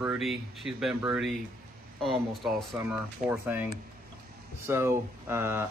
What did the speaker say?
Broody. She's been broody almost all summer, poor thing. So